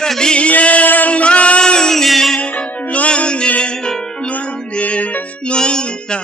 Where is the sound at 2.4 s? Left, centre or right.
Left.